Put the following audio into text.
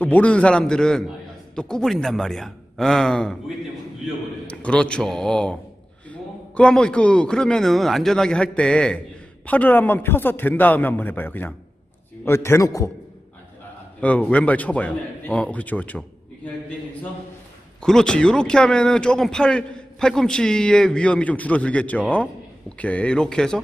또 모르는 사람들은 또 구부린단 말이야. 무게 때문에 눌려버려요. 그렇죠. 그럼 한번 그러면은 안전하게 할 때 팔을 한번 펴서 댄 다음에 한번 해봐요. 그냥. 대놓고. 왼발 쳐봐요. 그렇죠, 그렇죠. 이렇게 할 때 여기서. 그렇지. 요렇게 하면은 조금 팔꿈치의 위험이 좀 줄어들겠죠. 오케이. 이렇게 해서.